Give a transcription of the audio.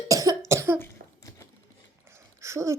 Şu.